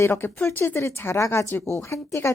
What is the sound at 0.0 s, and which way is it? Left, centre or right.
Speech, left.